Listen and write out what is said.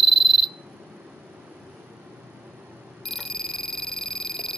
(no speech)